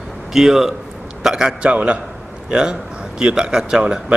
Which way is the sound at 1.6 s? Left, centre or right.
Right.